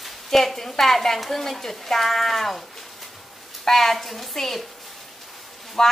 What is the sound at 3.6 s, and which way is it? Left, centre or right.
Speech, centre.